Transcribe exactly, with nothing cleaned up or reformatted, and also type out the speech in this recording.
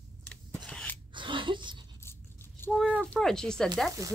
She went in front. She said, that does